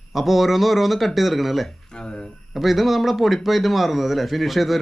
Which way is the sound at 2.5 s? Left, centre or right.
Centre.